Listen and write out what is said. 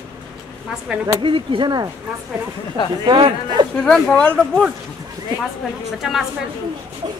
Mask पहनो। रवि जी किशन है। Mask पहनो। किशन, किशन सवाल तो पूछ। मास्क पहनो बच्चा, मास्क पहनो।